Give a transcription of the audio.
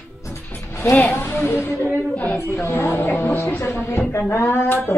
で、もしかしたら食べるかなと。